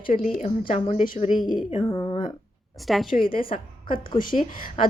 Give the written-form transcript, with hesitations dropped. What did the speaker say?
Actually Chamundeshwari statue ಇದೆ, ಸಖತ್ ಖುಷಿ.